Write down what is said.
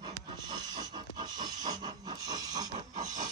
(no speech)